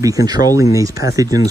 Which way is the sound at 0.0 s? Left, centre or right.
Centre.